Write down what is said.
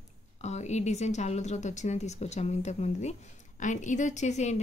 ఈ డిజైన్ చాలా రోజుల తర్వాత వచ్చిందని తీసుకొచ్చాము ఇంతకుముందుది. అండ్ ఇది వచ్చేసి ఏంటంటే.